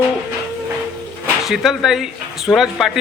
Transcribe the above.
Sheetaltai Suraj Patil.